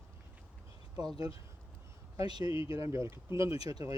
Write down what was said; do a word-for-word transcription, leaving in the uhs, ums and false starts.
Baldır, her şeye iyi gelen bir hareket. Bundan da üç defa.